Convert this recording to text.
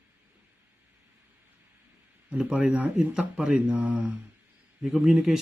Ano pa rin, intact pa rin na may communication.